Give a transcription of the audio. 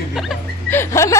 है ना?